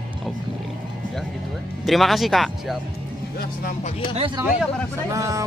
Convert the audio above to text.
Oke. Ya gitu ya. Terima kasih, Kak. Siap. Ya, senam pagi ya. Ayo senam pagi ya, para kuda. Senam.